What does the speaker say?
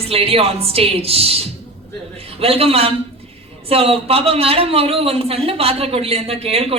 Lady on stage. Welcome, ma'am. So ಪಾಪ madam ಅವರು ಒಂದು ಸಣ್ಣ ಪಾತ್ರ ಕೊಡ್ಲಿ ಅಂತ ಕೇಳ್ಕೊಂಡು.